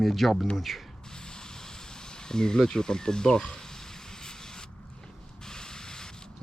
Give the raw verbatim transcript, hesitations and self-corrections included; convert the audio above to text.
Mnie dziabnąć. On mi wleciał tam pod dach.